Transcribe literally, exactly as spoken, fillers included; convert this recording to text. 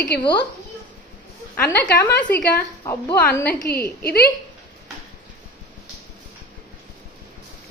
ఇవ్వు. అన్నకా మాసికా? అబ్బో అన్నకి. ఇది.